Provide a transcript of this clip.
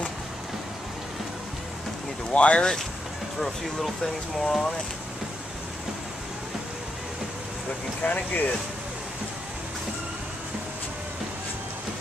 Need to wire it, throw a few little things more on it. Looking kind of good.